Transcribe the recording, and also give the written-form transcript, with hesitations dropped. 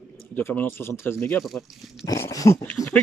Il doit faire maintenant 73 mégas à peu près.